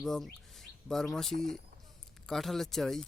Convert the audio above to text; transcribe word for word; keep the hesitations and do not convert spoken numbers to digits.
এবং বারোমাসি কাঁঠালের চারা।